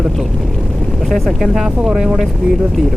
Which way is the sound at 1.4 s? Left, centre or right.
Centre.